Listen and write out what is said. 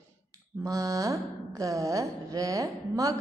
Ma, Ga, Ra, Magar.